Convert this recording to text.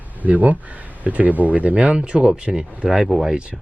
그리고 이쪽에 보게 되면 추가 옵션이 드라이브 와이즈.